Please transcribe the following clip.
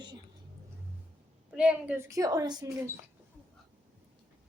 Buraya mı gözüküyor, orası mı gözüküyor?